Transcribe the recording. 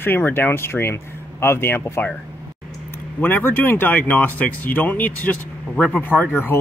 Upstream or downstream of the amplifier. Whenever doing diagnostics, you don't need to just rip apart your whole